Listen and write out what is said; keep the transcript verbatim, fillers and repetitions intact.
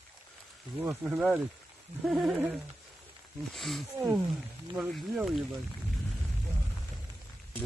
Злостный нарик. Может, две уебать?